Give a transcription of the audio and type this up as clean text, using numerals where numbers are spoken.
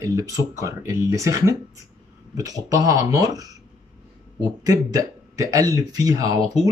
اللي بسكر اللي سخنت بتحطها على النار وبتبدأ تقلب فيها على طول.